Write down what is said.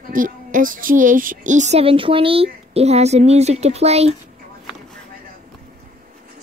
The SGH E720. It has the music to play.